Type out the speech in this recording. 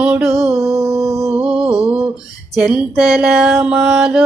చెంతల మాలో.